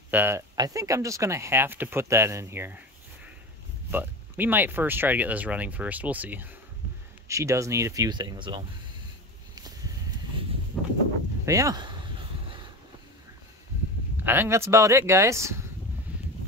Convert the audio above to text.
That I think I'm just going to have to put that in here. But we might first try to get this running first. We'll see. She does need a few things though. But yeah. I think that's about it, guys.